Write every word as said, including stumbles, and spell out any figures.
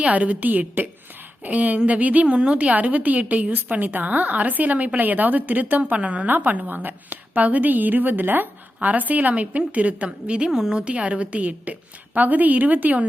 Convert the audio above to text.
அறுபத்தி எட்டு. இந்த விதி முந்நூற்றி அறுபத்தி எட்டை யூஸ் பண்ணி தான் அரசியலமைப்பில் ஏதாவது திருத்தம் பண்ணணும்னா பண்ணுவாங்க. பகுதி இருபதுல அரசியலமைப்பின் திருத்தம் விதி முந்நூற்றி அறுபத்தி எட்டு. பகுதி இருபத்தி ஒன்று.